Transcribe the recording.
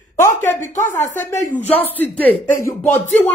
Okay, because I said, may you just sit there, you body one.